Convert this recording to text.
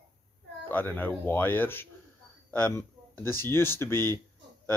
I don't know, wires. This used to be